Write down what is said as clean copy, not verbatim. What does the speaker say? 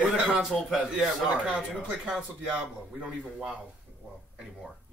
We're the console peasants. Yeah, we're the console. We play console Diablo. We don't even WoW anymore.